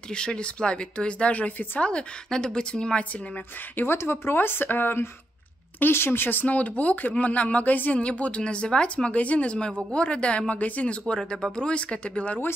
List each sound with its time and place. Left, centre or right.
0.1 s speech: left
3.7 s a woman's voice: left
6.5 s speech: left
8.0 s speech: left